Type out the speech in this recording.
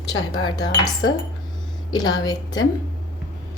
Çay bardağımızı ilave ettim.